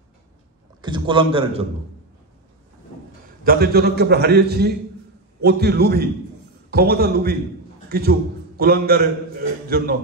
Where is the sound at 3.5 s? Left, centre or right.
Right.